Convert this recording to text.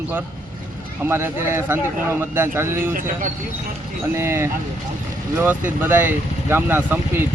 પર અમારે અત્યારે શાંતિપૂર્ણ મતદાન ચાલી રહ્યું છે અને વ્યવસ્થિત બધાય ગામના સંપી.